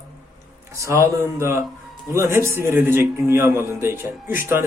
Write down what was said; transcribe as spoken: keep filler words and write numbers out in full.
sağlığında, bunların hepsi verilecek dünya malındayken. Üç tane.